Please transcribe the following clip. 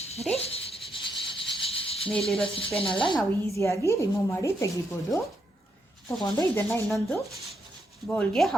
ನೋಡಿ, ಮೇಲಿರೋ ಸಿಪ್ಪೆನೆಲ್ಲ ನಾವು ಈಸಿಯಾಗಿ ರಿಮೂವ್ ಮಾಡಿ ತೆಗಿಬೋದು. ತಗೊಂಡು ಇದನ್ನು ಇನ್ನೊಂದು ಬೌಲ್ಗೆ.